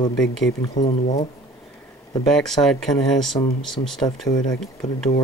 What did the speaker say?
A big gaping hole in the wall. The back side kind of has some stuff to it. I put a door.